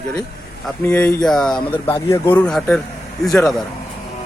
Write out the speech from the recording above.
আপনি এই আমাদের বাগিয়া গরুর হাটের ইজারাদার।